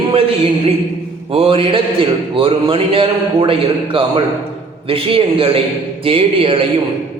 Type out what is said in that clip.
நிம்மதியின்றி ஓரிடத்தில் ஒரு மணி நேரம் கூட இருக்காமல் விஷயங்களை தேடி அலையும்.